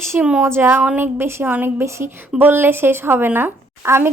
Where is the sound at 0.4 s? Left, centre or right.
Right.